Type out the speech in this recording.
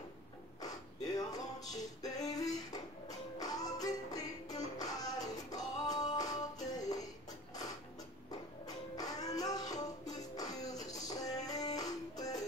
Yeah, I want you, baby. I've been thinking about it all day. And I hope you feel the same way.